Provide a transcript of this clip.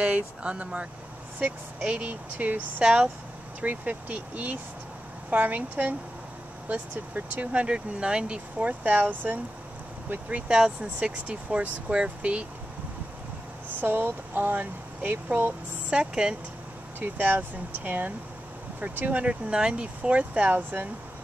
Days on the market. 682 South, 350 East, Farmington, listed for $294,000 with 3,064 square feet. Sold on April 2nd, 2010 for $294,000.